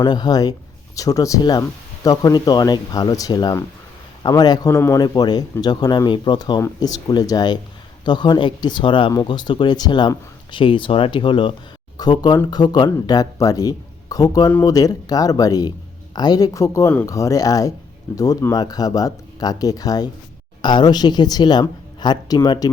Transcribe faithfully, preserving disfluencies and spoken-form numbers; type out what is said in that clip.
মনে হয় ছোট ছিলাম তখনই তো অনেক ভালো ছিলাম। আমার এখনও মনে পড়ে যখন আমি প্রথম স্কুলে যাই তখন একটি ছড়া মুখস্থ করেছিলাম। সেই ছড়াটি হলো, খোকন খোকন ডাক পারি, খোকন মোদের কার বাড়ি, আয়রে খোকন ঘরে আয়, দুধ মাখা ভাত কাকে খায়। আরও শিখেছিলাম হাট্টিমাটিম।